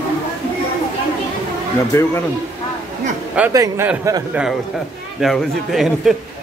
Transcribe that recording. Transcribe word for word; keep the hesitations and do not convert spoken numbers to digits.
Nabew ka nun. Ah, Teng, na, na, na, na, si Teng.